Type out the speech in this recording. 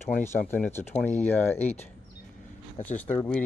20 something. It's a 28. That's his third Wheatie.